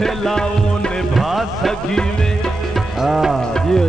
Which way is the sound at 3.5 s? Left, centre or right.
Centre.